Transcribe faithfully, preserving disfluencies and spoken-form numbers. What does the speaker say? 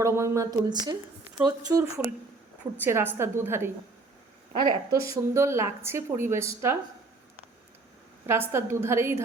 বড় মামিমা তুলছে। প্রচুর ফুল ফুটছে রাস্তার দুধারেই, আর এত সুন্দর লাগছে পরিবেশটা, রাস্তার দুধারেই।